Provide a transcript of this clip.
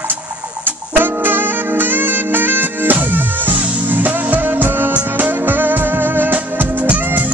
(no speech)